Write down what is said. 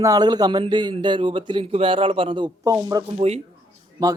ആളുകൾ കമൻറ്റിന്റെ രൂപത്തിൽ എനിക്ക് വേറെ ആൾ പറഞ്ഞത് ഉപ്പ ഉംറക്കും പോയി.